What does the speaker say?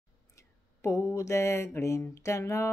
Bodø-Glimt er.